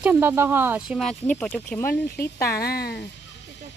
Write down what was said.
Chân tao tao hả, chị mà nè bỏ chụp kiếm mình lý ta nè.